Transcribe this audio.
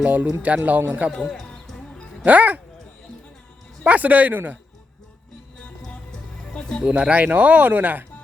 รอลุ้นจันลองกันครับผม ฮะ ป้าเสดยนู่นน่ะ ดูน่ะไรเนาะนู่นน่ะ